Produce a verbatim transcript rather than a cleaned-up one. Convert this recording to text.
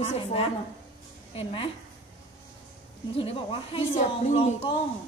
เห็นไหม Vorne. เห็นไหมหนูถึงได้บอกว่าให้ลองลองกล้อง